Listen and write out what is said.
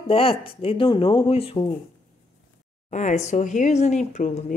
That, they don't know who is who. Alright, so here's an improvement.